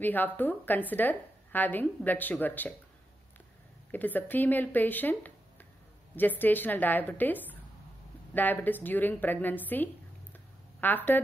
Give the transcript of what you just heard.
We have to consider having blood sugar check. If it's a female patient, gestational diabetes, diabetes during pregnancy, after